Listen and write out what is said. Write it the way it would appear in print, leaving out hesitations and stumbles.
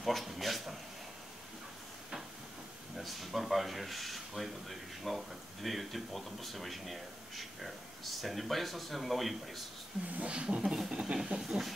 Puoštų miestą. Nes dabar, pavyzdžiui, aš Klaipėdoj žinau, kad dviejų tipų autobusai važinėja. Reiškia, seni baisūs ir nauji baisūs.